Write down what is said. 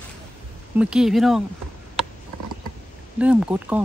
เมื่อกี้พี่น้อง ลืมกดกล้อง